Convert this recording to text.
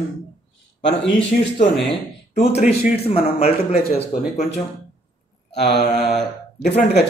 మనం ఈ షీట్స్తోనే 2-3 షీట్స్ మనం మల్టిప్లై చేసుకొని కొంచెం డిఫరెంట్గా.